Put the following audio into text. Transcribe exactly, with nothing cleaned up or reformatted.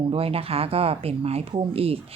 ด้วยนะคะ ก็เป็นไม้พุ่มอีก